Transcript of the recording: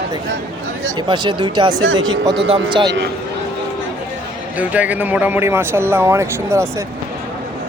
দেখি এপাশে দুইটা আছে, দেখি কত দাম চাই। দুইটাই কিন্তু মোটামুটি মাশাআল্লাহ অনেক সুন্দর আছে।